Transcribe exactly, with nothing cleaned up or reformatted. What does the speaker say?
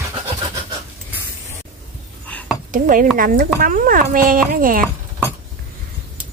Chuẩn bị mình làm nước mắm me nha cả nhà.